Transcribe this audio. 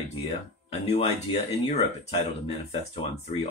Idea, A New Idea in Europe, it titled a manifesto on 3